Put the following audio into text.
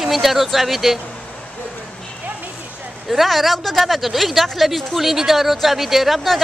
მინდა რომ წავიდე. რა უნდა გავაკეთო? იქ დახლების ფული მინდა რომ წავიდე, რა უნდა.